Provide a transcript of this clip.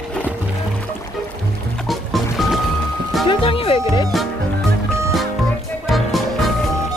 표정이 왜 그래?